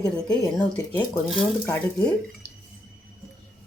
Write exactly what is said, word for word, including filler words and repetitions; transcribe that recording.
எண்ணெய் ஊற்றிருக்கேன். கொஞ்சோண்டு கடுகு.